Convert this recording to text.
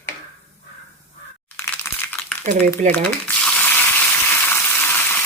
കറിവേപ്പില ഇടാം.